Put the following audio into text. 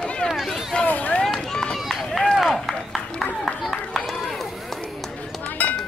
Let's go, Red! Yeah!